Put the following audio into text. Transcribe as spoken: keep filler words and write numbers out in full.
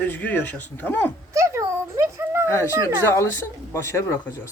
Özgür yaşasın, tamam mı? Bir tane. He, şimdi bize alırsın, bahçeye bırakacağız.